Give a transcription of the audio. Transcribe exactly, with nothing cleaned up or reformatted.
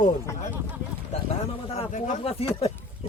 দাঁড়া মামা দাঁড়া, পোকা পোকা।